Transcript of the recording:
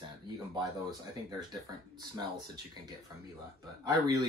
You can buy those. I think there's different smells that you can get from Miele, but I really